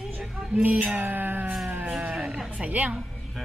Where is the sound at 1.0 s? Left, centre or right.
Right.